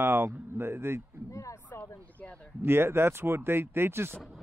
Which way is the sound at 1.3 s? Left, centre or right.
Left.